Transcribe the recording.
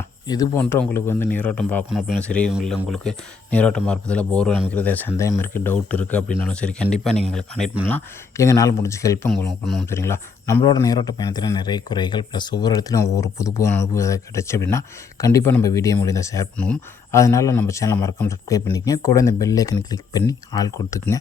இது போன்ற உங்களுக்கு வந்து நீரோட்டம் பார்க்கணும் அப்படின்னு சரி, இல்லை உங்களுக்கு நீரோட்டம் பார்ப்பதில் போர்வெல் அமைக்கிறது சந்தேகம் இருக்குது, டவுட் இருக்குது அப்படின்னாலும் சரி, கண்டிப்பாக நீங்கள் எங்களை கனெக்ட் பண்ணலாம். எங்களால் முடிஞ்ச ஹெல்ப் உங்களுக்கு பண்ணுவோம், சரிங்களா? நம்மளோட நீரோட்ட பயணத்தில் நிறைய குறைகள் ப்ளஸ் ஒவ்வொரு இடத்துலையும் ஒவ்வொரு புது புது அனுபவம் ஏதாவது கிடச்சி அப்படின்னா கண்டிப்பாக நம்ம வீடியோ மூலியம் தான் ஷேர் பண்ணுவோம். அதனால் நம்ம சேனலை மறக்காம சப்ஸ்கிரைப் பண்ணிக்கங்க. கூட இந்த பெல் ஐக்கனை கிளிக் பண்ணி ஆல் கொடுத்துக்குங்க.